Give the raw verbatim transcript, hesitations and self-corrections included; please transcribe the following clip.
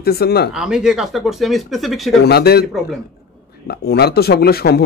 করতেছেন না। আমি যে কাজটা করছি আমি স্পেসিফিক স্বীকার ওনাদের প্রবলেম না, ওনার তো সবগুলো সম্ভব।